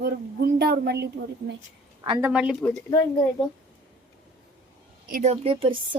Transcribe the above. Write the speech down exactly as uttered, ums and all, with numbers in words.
ஒரு குண்டா ஒரு மல்லிப்பூ இருக்குமே, அந்த மல்லிப்பூ இது. இதோ இங்கே, இதோ இது அப்படியே பெருசாக.